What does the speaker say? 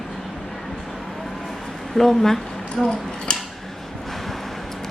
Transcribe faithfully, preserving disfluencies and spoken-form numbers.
โล่งไหม โล่ง